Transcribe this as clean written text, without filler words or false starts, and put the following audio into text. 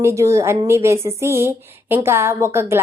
అన్నీ వేసేసి ఇంకా ఒక